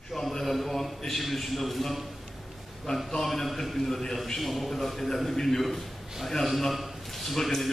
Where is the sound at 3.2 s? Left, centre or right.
Centre.